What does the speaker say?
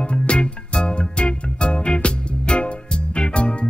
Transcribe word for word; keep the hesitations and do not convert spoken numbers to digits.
(no speech)